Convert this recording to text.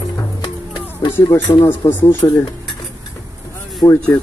Спасибо, что нас послушали. Пойте.